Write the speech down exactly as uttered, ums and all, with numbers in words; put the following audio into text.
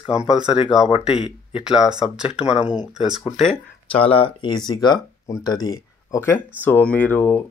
Compulsory కాబట్టి ఇట్లా subject మనము తెలుసుకుంటే చాలా ఈజీగా ఉంటుంది. ఓకే, సో మీరు.